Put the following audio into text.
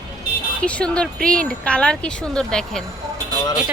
কি সুন্দর print, colour কি সুন্দর দেখেন। এটা।